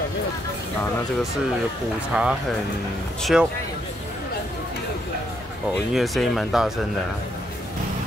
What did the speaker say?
啊，那这个是苦茶很秋。哦，音乐声音蛮大声的啦。